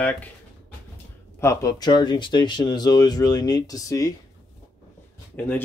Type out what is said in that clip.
Pop-up charging station is always really neat to see. And they